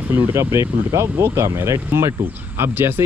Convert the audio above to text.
Fluid का, brake fluid का, वो कम है, राइट। नंबर 2, अब जैसे